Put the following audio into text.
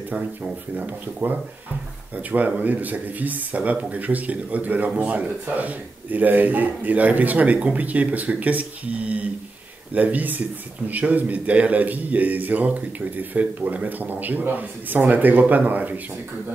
Qui ont fait n'importe quoi. Enfin, tu vois, à un moment donné, le sacrifice, ça va pour quelque chose qui a une haute valeur morale. Et la réflexion, elle est compliquée parce que qu'est-ce qui. La vie, c'est une chose, mais derrière la vie, il y a des erreurs qui ont été faites pour la mettre en danger. Voilà, mais ça, on l'intègre pas dans la réflexion. C'est que